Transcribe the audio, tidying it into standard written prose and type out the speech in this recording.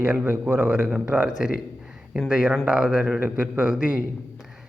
இயல்பை கூற வருகின்றார். சரி, இந்த இரண்டாவது அடியுடைய பிற்பகுதி.